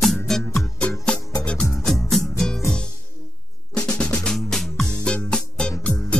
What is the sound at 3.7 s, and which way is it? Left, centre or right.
Drum, centre.